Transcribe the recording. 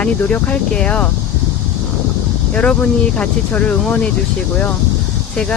많이 노력할게요. 여러분이 같이 저를 응원해 주시고요. 제가